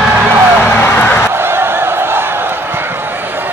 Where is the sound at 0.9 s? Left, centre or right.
Left.